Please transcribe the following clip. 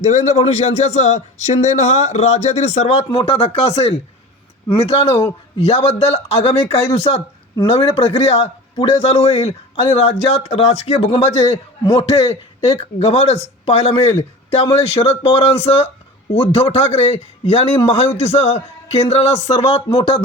देवेंद्र फडणवीस यांच्यासह शिंदेना हा राज्यातील सर्वात मोठा धक्का असेल. मित्रांनो, याबद्दल आगामी काही दिवसात नवीन प्रक्रिया पुढे चालू होईल आणि राज्यात राजकीय भूकंपाचे मोठे एक गभाडच पाहायला मिळेल. त्यामुळे शरद पवारांसह उद्धव ठाकरे यांनी महायुतीसह केंद्राला सर्वात मोठा.